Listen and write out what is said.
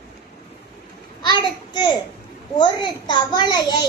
அடுத்து ஒரு தவளையை.